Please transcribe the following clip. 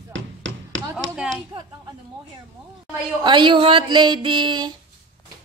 Okay. Ang ano mo, hair mo. Are you hot, lady?